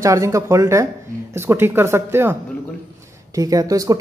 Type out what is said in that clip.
Charging का fault है, इसको ठीक कर सकते हो? बिल्कुल। ठीक है, तो इसको।